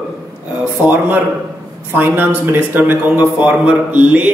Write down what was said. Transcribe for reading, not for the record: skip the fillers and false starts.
former finance minister, मैं कहूंगा farmer.